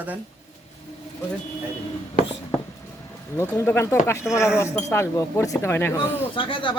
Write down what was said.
দেন। নতুন দোকান তো, কাস্টমার আরো আস্তে আস্তে আসবো, পরিচিত হয় না এখন।